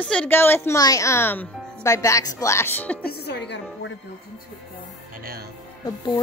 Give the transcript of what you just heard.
This would go with my my backsplash. This has already got a border built into it, though. I know. A border.